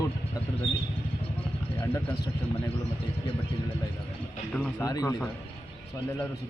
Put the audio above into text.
ಹತ್ರದಲ್ಲಿ under construction ಮನೆಗಳು ಮತ್ತು ಇಟ್ಟಿಗೆ ಬಟ್ಟಿಗಳೆಲ್ಲ ಇದ್ದಾವೆ ಮತ್ತು ಅಲ್ಲಿ ಲಾರಿಗಳಿದ್ದಾವೆ. ಸೊ ಅಲ್ಲೆಲ್ಲರೂ.